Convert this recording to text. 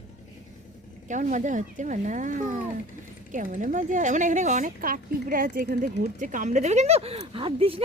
কেমন মজা হচ্ছে মানা, কেমন মজা। মানে এখানে অনেক কাঠ পিঁপড়ে আছে, এখান থেকে ঘুরছে, কামড়ে দেবে কিন্তু, হাত দিস না।